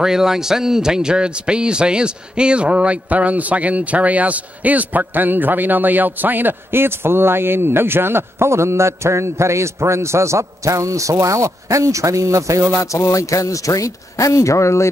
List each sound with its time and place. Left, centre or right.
0.0 s a man's voice: centre; by 12.6 s right
12.8 s speech: left